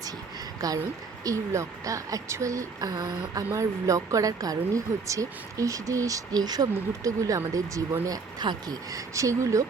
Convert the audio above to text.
কারণ এই ব্লগটা অ্যাকচুয়াল আমার ব্লগ করার কারণই হচ্ছে এই যেসব মুহূর্তগুলো আমাদের জীবনে থাকে সেগুলো।